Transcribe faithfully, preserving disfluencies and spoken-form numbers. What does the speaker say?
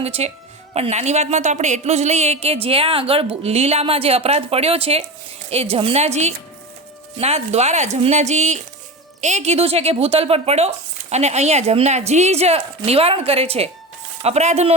છે. પણ નાની વાતમાં તો આપણે એટલું જ લઈએ કે જ્યાં આગળ ભૂ- લીલામાં જે અપરાધ પડ્યો છે એ જમનાજીના દ્વારા જમનાજી એ કીધું છે કે ભૂતલ પર પડો, અને અહીંયા જમનાજી જ નિવારણ કરે છે અપરાધનું.